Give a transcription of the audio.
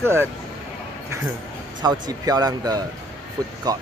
个超级漂亮的 food court。